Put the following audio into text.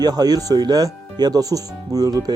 Ya hayır söyle ya da sus buyurdu.